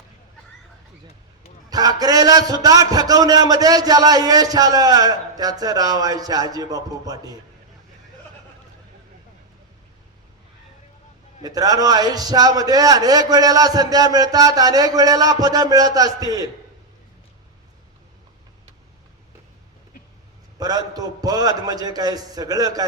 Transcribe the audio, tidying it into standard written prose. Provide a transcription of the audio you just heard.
ठाकरेला सुद्धा ठकवण्यामध्ये ज्याला यश आलं त्याचं नाव आहे शहाजी बापू पाटील. मित्रांनो, आयुष्यामध्ये अनेक वेळेला संध्या मिळतात, अनेक वेळेला पद मिळत असतील, परंतु पद म्हणजे काय सगळं काय.